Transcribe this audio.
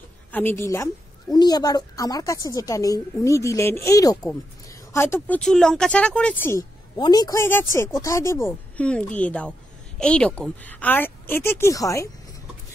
আমি দিলাম, উনি আবার আমার কাছে যেটা নেই উনি দিলেন। এই রকম হয়তো প্রচুর লঙ্কা চারা করেছি, অনেক হয়ে গেছে, কোথায় দেব, দিয়ে দাও, এই রকম। আর এতে কি হয়,